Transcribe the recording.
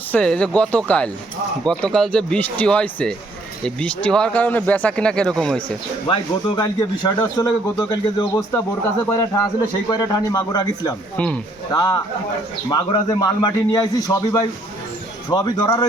হচ্ছে যে গতকাল গতকাল যে বৃষ্টি হয়েছে, এই বৃষ্টি হওয়ার কারণে বেচা কিনা কিরকম হয়েছে? ভাই, গতকালকে বিষয়টা হচ্ছিল গতকালকে যে অবস্থা, বোর কাছে কয়টা ঠা ছিল সেই কয়টা ঠানি মাগুরা গেছিলাম। তা মাগুরা যে মাল মাটি নিয়ে আইছি সবই ভাই সবই ধরা।